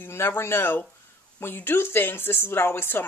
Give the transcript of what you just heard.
You never know when you do things. This is what I always tell